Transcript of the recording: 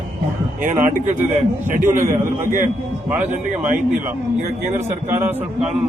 ಏನೇನು ಆರ್ಟಿಕಲ್ಸ್ ಇದೆ, ಶೆಡ್ಯೂಲ್ ಇದೆ, ಅದ್ರ ಬಗ್ಗೆ ಬಹಳ ಜನರಿಗೆ ಮಾಹಿತಿ ಇಲ್ಲ. ಈಗ ಕೇಂದ್ರ ಸರ್ಕಾರ ಸ್ವಲ್ಪ ಕಾನೂನು.